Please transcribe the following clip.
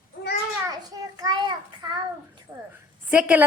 શેકેલા.